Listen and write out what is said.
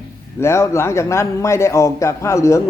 แล้วหลังจากนั้นไม่ได้ออกจากผ้าเหลือง